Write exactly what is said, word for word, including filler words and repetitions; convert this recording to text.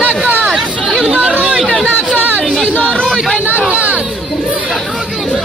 Наказ! Ігноруйте наказ! Ігноруйте наказ!